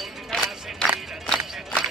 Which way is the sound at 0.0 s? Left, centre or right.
Centre.